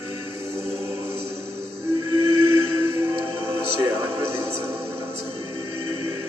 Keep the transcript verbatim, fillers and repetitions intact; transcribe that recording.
Si è alla credenza, grazie.